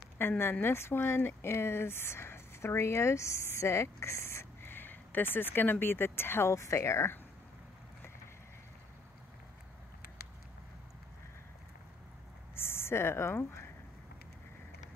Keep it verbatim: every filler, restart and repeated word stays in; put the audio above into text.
And then this one is three oh six. This is gonna be the Telfair. So